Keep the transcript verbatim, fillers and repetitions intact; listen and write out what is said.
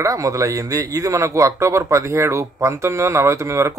మొదలయ్యింది. ఇది మనకు అక్టోబర్ పదిహేడు పంతొమ్మిది వందల నలభై తొమ్మిది వరకు.